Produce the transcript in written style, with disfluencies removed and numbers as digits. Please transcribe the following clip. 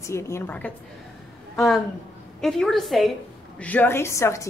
C and E in brackets. If you were to say, j'aurais sorti.